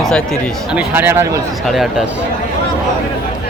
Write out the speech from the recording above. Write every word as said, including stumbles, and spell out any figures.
চাই তিরিশ। আমি সাড়ে আঠাশ বলছি। সাড়ে আঠাশ।